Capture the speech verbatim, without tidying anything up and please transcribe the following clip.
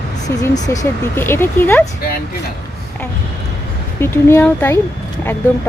Season শেষের দিকে। এটা কি গাছ? পিটুনিয়াও তাই একদম।